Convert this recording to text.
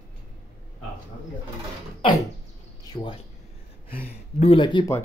Ai, shwari. Dula kipa.